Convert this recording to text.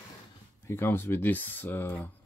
He comes with this.